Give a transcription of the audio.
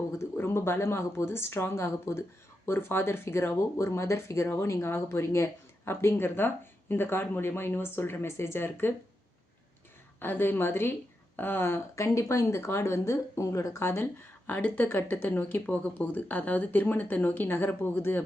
போகுது, ரொம்ப பலமாக போகுது, ஸ்ட்ராங் ஆக போகுது. ஒரு ஃபாதர் ஃபிகராகவோ ஒரு மதர் ஃபிகராகவோ நீங்கள் ஆக போகிறீங்க அப்படிங்கிறதான் இந்த கார்டு மூலியமாக யூனிவர்ஸ் சொல்கிற மெசேஜாக இருக்குது. அதே மாதிரி கண்டிப்பாக இந்த கார்டு வந்து உங்களோட காதல் அடுத்த கட்டத்தை நோக்கி போக போகுது, அதாவது திருமணத்தை நோக்கி நகரப்போகுது.